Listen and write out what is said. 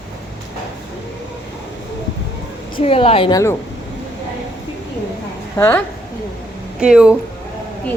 ชื่ออะไรนะลูก ชื่อกิ่งค่ะ ฮะ กิว กิ่ง.